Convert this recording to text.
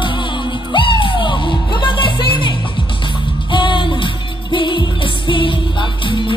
Come on, guys, sing me. NBSB.